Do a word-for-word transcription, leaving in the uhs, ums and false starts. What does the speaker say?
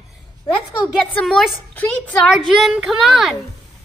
Let's go get some more treats, Arjun. Come on.